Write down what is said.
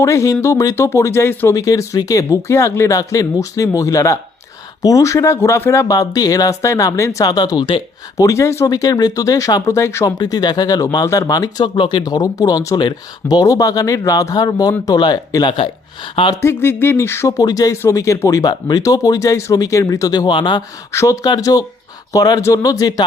করে হিন্দু মৃত পরিযায়ী শ্রমিকের স্ত্রীকে বুকে আগলে রাখলেন মুসলিম মহিলারা। পুরুষেরা ঘোরাফেরা বাদ দিয়ে রাস্তায় নামলেন চাঁদা তুলতে। পরিযায়ী শ্রমিকের মৃত্যুতে সাম্প্রদায়িক সম্প্রীতি দেখা গেল মালদার মানিকচক ব্লকের ধরমপুর অঞ্চলের বড় বাগানের রাধারমনটোলা এলাকায়। আর্থিক দিক দিয়ে নিঃস্ব পরিযায়ী শ্রমিকের পরিবার মৃত পরিযায়ী শ্রমিকের মৃতদেহ আনা সৎকার্য করার জন্য যে